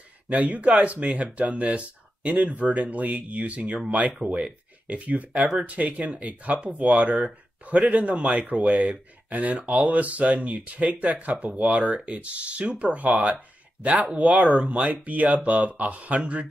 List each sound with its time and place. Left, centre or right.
0.3 s speech: right